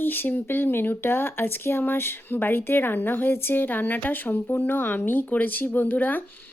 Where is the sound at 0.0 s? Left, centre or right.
Left.